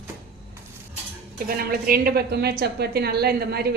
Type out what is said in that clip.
இப்போ நம்மளுக்கு ரெண்டு பக்கமே சப்பாத்தி நல்லா இந்த மாதிரி.